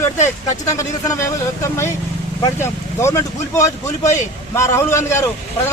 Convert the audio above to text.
పెడితే ఖచ్చితంగా నిరసన వ్యక్తమై గవర్నమెంట్ కూలిపోయి మా రాహుల్ గాంధీ గారు.